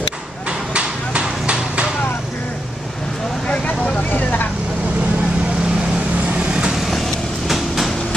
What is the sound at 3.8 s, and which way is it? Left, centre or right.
Vehicle, left.